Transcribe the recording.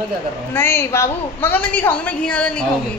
क्या कर रहा हूँ? नहीं बाबू, मगर मैं नहीं खाऊंगी, मैं घी वाला नहीं खाऊंगी।